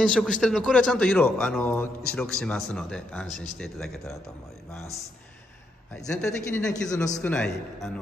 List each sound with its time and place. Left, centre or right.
0.0 s a man's voice: centre
5.9 s a man's voice: centre